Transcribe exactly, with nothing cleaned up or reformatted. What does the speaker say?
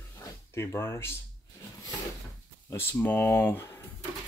Three burners. A small.